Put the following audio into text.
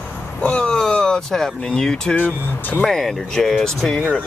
What's happening, YouTube? Commander JSP here at